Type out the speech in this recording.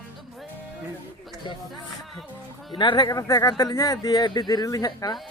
ᱮᱱᱟᱱ ᱨᱮ ᱦᱮᱡ ᱠᱟᱛᱷᱟ ᱛᱟᱦᱮᱸ ᱠᱟᱱ ᱛᱟᱹᱞᱤᱧᱟ, ᱫᱤᱭᱮ ᱟᱹᱰᱤ ᱫᱮᱨᱤ ᱞᱤᱧ ᱦᱮᱡ ᱠᱟᱱᱟ᱾